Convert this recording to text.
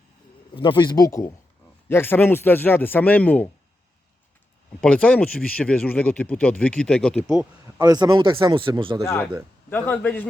Na Facebooku. Jak samemu dać radę, samemu. Polecałem oczywiście, wiesz, różnego typu te odwyki, tego typu, ale samemu tak samo sobie można dać radę. Dokąd będziesz